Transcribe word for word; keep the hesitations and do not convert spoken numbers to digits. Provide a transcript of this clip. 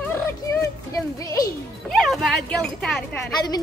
مرة cute جنبي. يا بعد قلبي، تعالي تعالي. هذا من.